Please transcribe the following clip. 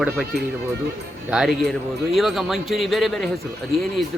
ಪಚ್ಚಡಿ ಇರ್ಬೋದು, ಗಾರಿಗೆ ಇರ್ಬೋದು, ಇವಾಗ ಮಂಚೂರಿ ಬೇರೆ ಬೇರೆ ಹೆಸರು, ಅದೇನೇ ಇದ್ದರೂ.